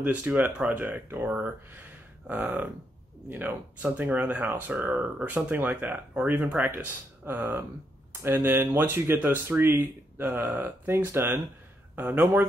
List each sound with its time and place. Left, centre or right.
0.0 s speech: right
0.7 s speech: right
1.8 s a sound: right
3.3 s speech: right
8.1 s a sound: right
8.5 s speech: right